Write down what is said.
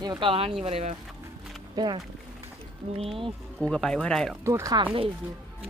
นี่มาก้าวมาทางนี้มาเลยมา เป็นไง ลุง กูก็ไปว่าได้หรอก โดดข้ามได้อีกอยู่